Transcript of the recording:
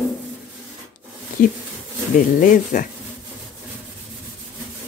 Que beleza!